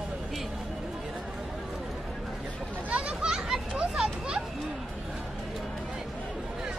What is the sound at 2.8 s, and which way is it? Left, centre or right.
Children playing, right.